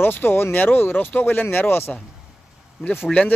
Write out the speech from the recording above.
रस्तो नॅरो, रस्तो वयल्यान नॅरो आसा, म्हणजे फुडल्यान.